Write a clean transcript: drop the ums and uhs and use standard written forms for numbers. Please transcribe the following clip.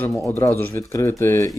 Можемо одразу ж відкрити.